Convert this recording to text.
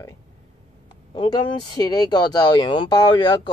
咁今次呢個就原本包咗一個。